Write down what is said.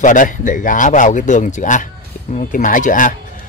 Vào đây để gá vào cái tường chữ A, cái mái chữ A.